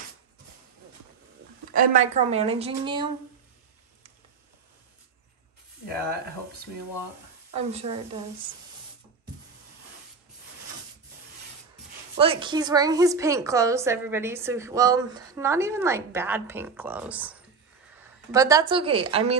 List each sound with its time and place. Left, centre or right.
1.7 s a woman's voice: right
7.5 s a woman's voice: centre
12.2 s a woman's voice: centre